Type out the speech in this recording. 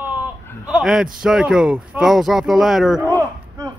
And Psycho falls off the ladder.